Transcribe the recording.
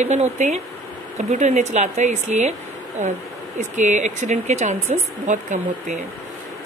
होते हैं, कंप्यूटर इन्हें चलाता है, इसलिए इसके एक्सीडेंट के चांसेस बहुत कम होते हैं।